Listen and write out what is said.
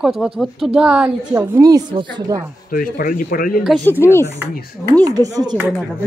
Вот туда летел, вниз вот сюда. То есть не параллельно земле, гасить вниз. А вниз. Вниз гасить его надо.